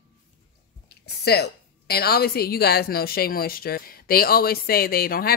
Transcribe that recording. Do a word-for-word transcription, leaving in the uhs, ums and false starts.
So, and obviously you guys know Shea Moisture. They always say they don't have